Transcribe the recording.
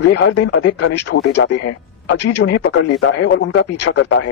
वे हर दिन अधिक घनिष्ठ होते जाते हैं। अजीज उन्हें पकड़ लेता है और उनका पीछा करता है।